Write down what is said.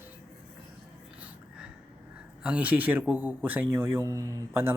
Ang isi-share ko sa inyo yung panalangin.